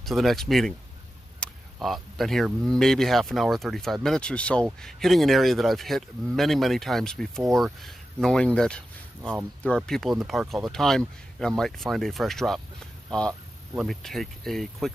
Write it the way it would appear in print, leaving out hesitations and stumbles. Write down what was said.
To the next meeting. Been here maybe half an hour, 35 minutes or so, hitting an area that I've hit many, many times before, knowing that there are people in the park all the time and I might find a fresh drop. Let me take a quick